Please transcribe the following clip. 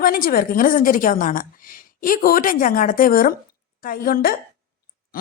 15 പേർക്കെങ്കിലും സഞ്ചരിക്കാവുന്നതാണ്. ഈ കൂറ്റൻ ചങ്ങാടത്തെ വെറും കൈകൊണ്ട്